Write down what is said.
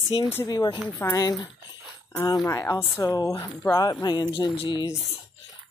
Seem to be working fine. I also brought my Injinjis.